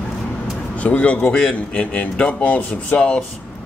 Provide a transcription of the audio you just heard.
So we're going to go ahead and dump on some sauce.